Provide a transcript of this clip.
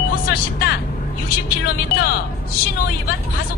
호설 식당 60km 신호위반 과속.